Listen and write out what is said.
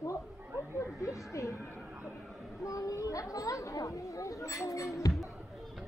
What would this be? Mommy.